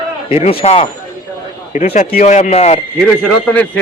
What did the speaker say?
হিরু শাহ, হিরু শাহ কি হয় আপনার? হিরো রতনের।